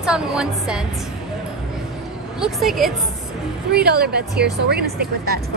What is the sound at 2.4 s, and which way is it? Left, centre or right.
Speech, centre.